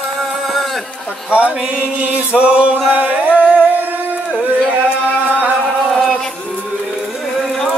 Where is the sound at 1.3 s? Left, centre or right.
Right.